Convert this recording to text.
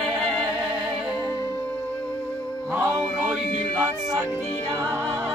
Haur oi hullatzak dira.